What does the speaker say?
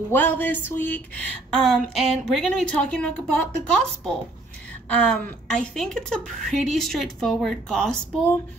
Well this week, and we're going to be talking about the gospel. I think it's a pretty straightforward gospel.